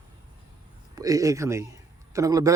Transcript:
এখানেই। তো।